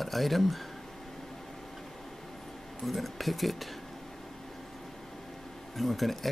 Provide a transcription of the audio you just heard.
Item. We're going to pick it, and we're going to